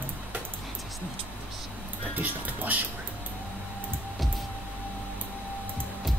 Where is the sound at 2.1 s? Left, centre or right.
Right.